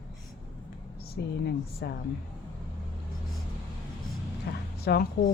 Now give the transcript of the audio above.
413ค่ะสองคู่